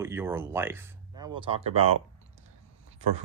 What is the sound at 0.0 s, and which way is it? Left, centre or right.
Speech, centre.